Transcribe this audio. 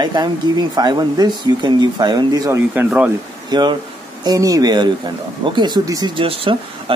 Like I am giving phi1 this, you can give phi1 this, or you can draw here anywhere you can draw. Okay, so this is just a